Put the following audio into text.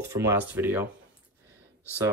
From last video. So.